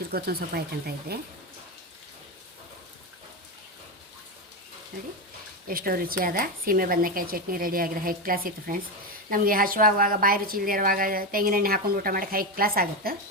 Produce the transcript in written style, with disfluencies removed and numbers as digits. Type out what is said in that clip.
ಕೊತ್ತಂಬರಿ ಸೊಪ್ಪು ಹಾಕ್ಯಂತ ಇದ್ದೆ. ನೋಡಿ, ಎಷ್ಟೋ ರುಚಿಯಾದ ಸೀಮೆ ಬದನೆಕಾಯಿ ಚಟ್ನಿ ರೆಡಿಯಾಗಿದೆ. ಹೈ ಕ್ಲಾಸ್ ಇತ್ತು ಫ್ರೆಂಡ್ಸ್. ನಮಗೆ ಹಸಿವಾಗುವಾಗ, ಬಾಯಿ ರುಚಿ ಇಲ್ಲದೆ ಇರುವಾಗ ತೆಂಗಿನೆಣ್ಣೆ ಹಾಕೊಂಡು ಊಟ ಮಾಡೋಕ್ಕೆ ಹೈ ಕ್ಲಾಸ್ ಆಗುತ್ತೆ.